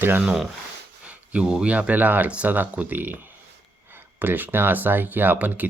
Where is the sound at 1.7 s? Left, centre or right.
Right.